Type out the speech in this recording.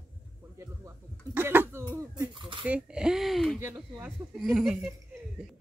Con hielo su vaso. Con hielo su fresco. Sí. Con hielo su vaso.